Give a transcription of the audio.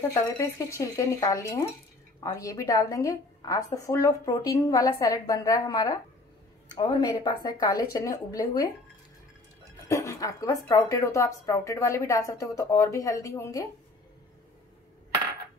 तो तवे पे इसके छिलके निकाल लिए हैं और ये भी डाल देंगे। आज तो full of protein वाला सैलेड बन रहा है हमारा। और मेरे पास है काले चने उबले हुए। आपके पास स्प्राउटेड हो तो आप स्प्राउटेड वाले भी डाल सकते हो, तो और भी हेल्दी होंगे।